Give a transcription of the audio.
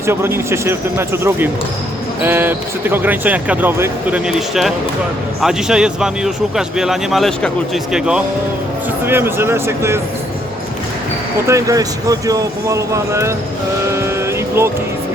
Obroniliście się w tym meczu drugim przy tych ograniczeniach kadrowych, które mieliście. No, dokładnie. A dzisiaj jest z wami już Łukasz Biela, nie ma Leszka Kulczyńskiego. Wszyscy wiemy, że Leszek to jest potęga, jeśli chodzi o pomalowane i bloki, i